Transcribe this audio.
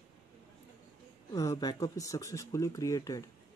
Backup is successfully created.